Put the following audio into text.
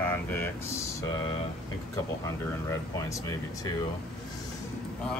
Convicts, I think a couple Honduran red points maybe too.